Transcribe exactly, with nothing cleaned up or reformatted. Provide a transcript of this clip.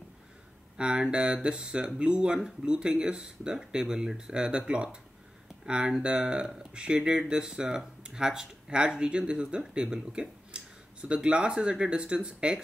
and uh, this uh, blue one, blue thing is the table, it's uh, the cloth, and uh, shaded this uh, hatched hatched region, this is the table. Okay, so the glass is at a distance x.